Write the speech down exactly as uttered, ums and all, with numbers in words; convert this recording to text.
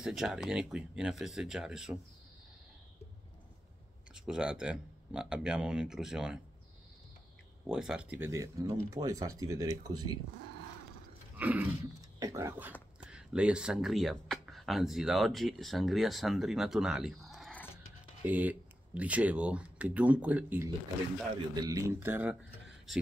Festeggiare, vieni qui, vieni a festeggiare, su. Scusate, ma abbiamo un'intrusione. Vuoi farti vedere? Non puoi farti vedere così. Eccola qua. Lei è Sangria, anzi da oggi Sangria Sandrina Tonali. E dicevo che dunque il calendario dell'Inter si